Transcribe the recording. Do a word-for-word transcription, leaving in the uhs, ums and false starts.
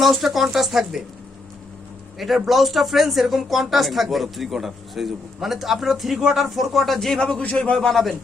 ব্লাউজটা কন্ট্রাস্ট থাকবে। এটার ব্লাউজটা ফ্রেন্ডস এরকম কন্ট্রাস্ট থাকবে। বড় three quarter size হবো। মানে আপনারা three quarter, four quarter যেভাবে খুশি ওইভাবে বানাবেন।